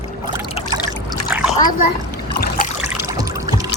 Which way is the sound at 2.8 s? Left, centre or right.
Centre.